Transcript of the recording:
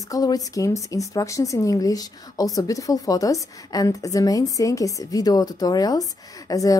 Colored schemes, instructions in English, also beautiful photos, and the main thing is video tutorials. The